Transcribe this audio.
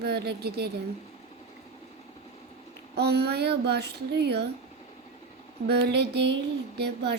Böyle gidelim. Olmaya başlıyor. Böyle değil de.